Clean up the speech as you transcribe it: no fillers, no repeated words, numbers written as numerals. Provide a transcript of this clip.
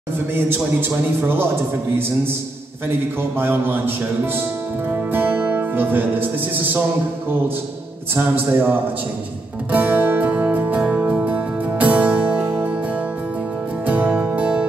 For me in 2020 for a lot of different reasons. If any of you caught my online shows, you'll have heard this. This is a song called The Times They Are A-Changing.